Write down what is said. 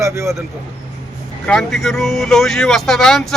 अभिवादन करतो. क्रांतिगुरु लहुजी वस्तादांचा.